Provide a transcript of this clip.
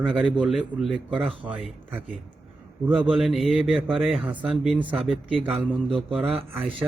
বলে উল্লেখ করা হয়ে থাকে। উরওয়া বলেন, এ ব্যাপারে হাসান বিন সাবেতকে গালমন্দ করা আয়েশা।